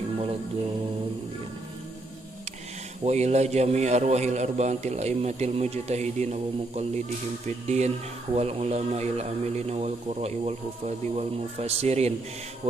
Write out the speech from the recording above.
Waladdallin. Wa ila jami' arwahil arba'atil a'immatil mujtahidin wa muqallidihim fid din wal ulama'il amilina wal qurra'i wal hufazi wal mufassirin.